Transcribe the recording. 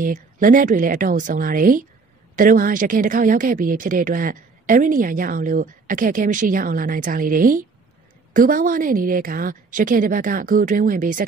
လက်နက်တွေလည်းအတော့စုံလာတယ်။သူတို့ဟာရခင်တစ်ခေါက်ရောက်ခဲ့ပြီးဖြစ်တဲ့အတွက် အဲ့ဒီနေရာရအောင်လို့အခက်အခဲမရှိရအောင်လာနိုင်ကြလေတယ်။ဂူဘာဝနဲ့နေတဲ့အခါရခင်တစ်ပတ်ကဂူအတွင်းဝင်ပြီးစ